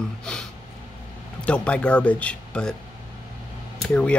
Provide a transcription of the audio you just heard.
Don't buy garbage, but here we